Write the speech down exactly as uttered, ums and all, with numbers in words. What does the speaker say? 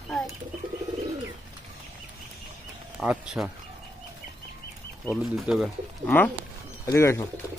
আচ্ছা, হলুদ দিতে হবে। মা, এদিকে এসো।